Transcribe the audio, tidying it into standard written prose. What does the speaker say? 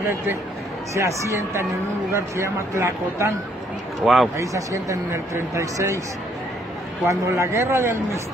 Se asientan en un lugar que se llama Tlacotán. Wow. Ahí se asientan en el 36. Cuando la guerra del